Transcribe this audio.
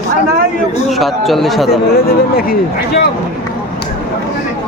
47,000। নাকি?